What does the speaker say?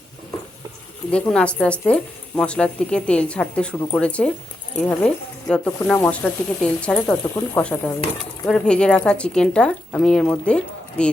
দেখুন আস্তে আস্তে মশলার থেকে তেল ছাড়তে শুরু করেছে। এভাবে যতক্ষণ না মশলার থেকে তেল ছাড়ে ততক্ষণ কষাতে হবে। এবারে ভেজে রাখা চিকেনটা আমি এর মধ্যে দিয়ে।